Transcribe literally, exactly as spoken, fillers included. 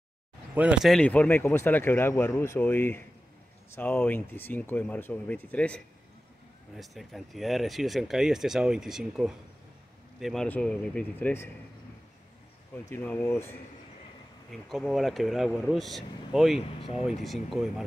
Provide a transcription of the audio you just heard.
Bueno, este es el informe de cómo está la quebrada Guarruz hoy, sábado veinticinco de marzo de dos mil veintitrés. Con esta cantidad de residuos que han caído este sábado veinticinco de marzo de dos mil veintitrés. Continuamos en cómo va la quebrada Guarruz hoy, sábado veinticinco de marzo.